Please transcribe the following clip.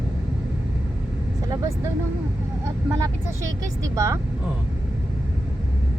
Sa labas daw ng, at malapit sa Shakey's, di ba? Oo.